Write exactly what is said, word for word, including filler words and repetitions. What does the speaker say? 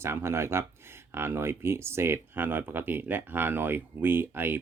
สามฮานอยครับฮานอยพิเศษฮานอยปกติ และฮานอย วี ไอ